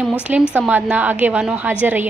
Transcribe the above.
મુસ્લિમ સમાજના આગેવાનો હાજર રહ્યા.